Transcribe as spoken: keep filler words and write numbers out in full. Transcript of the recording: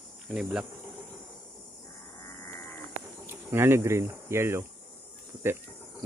Kani black. Ngani green, yellow, puti.